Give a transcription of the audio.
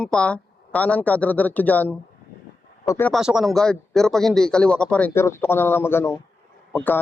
Pa, kanan ka, dire-diretso dyan. Pag pinapasok ka ng guard, pero pag hindi, kaliwa ka pa rin, pero dito ka na lang magkanan.